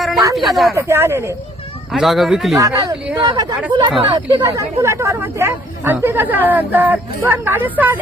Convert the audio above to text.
पाच जण होते ते आलेले. जागा विकली. दोघं जण बुलेटवर, तिघ जण बुलेटवर होते आणि तिघ जण दोन गाडी सहा.